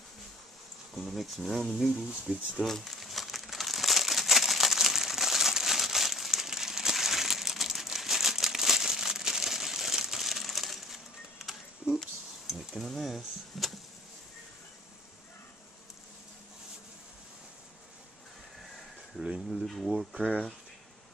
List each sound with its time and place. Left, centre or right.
0.9 s speech: centre
2.3 s speech: centre
2.6 s crumpling: centre
12.4 s a sound: centre
18.6 s a sound: centre
19.5 s speech: centre
20.0 s speech: centre